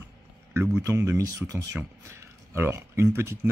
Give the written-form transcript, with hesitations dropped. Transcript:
Le bouton de mise sous tension. Alors, une petite note.